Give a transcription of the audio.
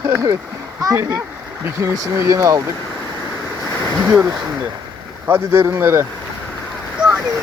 Evet. Bikinisini yeni aldık. Gidiyoruz şimdi. Hadi derinlere.